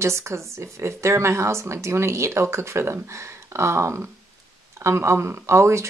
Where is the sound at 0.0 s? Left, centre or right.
Right.